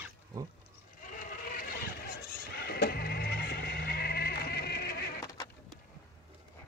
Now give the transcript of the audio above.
어?